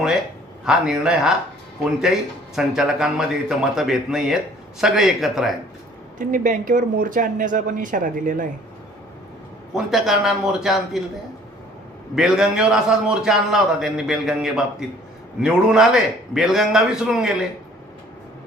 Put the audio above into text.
हा निर्णय हा कोणत्याही संचालकांमध्ये इथं मतभेद नाही आहेत, सगळे एकत्र आहेत. त्यांनी बँकेवर मोर्चा आणण्याचा पण इशारा दिलेला आहे. कोणत्या कारणात मोर्चा आणतील ते? बेलगंगेवर असाच मोर्चा आणला होता त्यांनी. बेलगंगे बाबतीत निवडून आले, बेलगंगा विसरून गेले.